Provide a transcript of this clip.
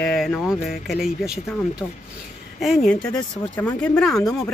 No, che lei gli piace tanto. E niente, adesso portiamo anche Brando. Mo.